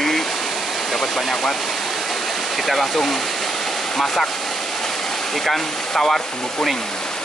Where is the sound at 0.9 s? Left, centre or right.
Centre.